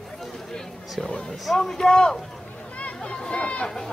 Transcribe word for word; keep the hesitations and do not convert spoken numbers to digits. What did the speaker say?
He's gonna win this. Go, Miguel!